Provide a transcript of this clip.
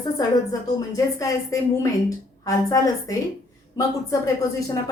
चढत जातो म्हणजेच काय असते? मुवमेंट, हालचाल असते. मग कुठचं प्रेपोजिशन आपण?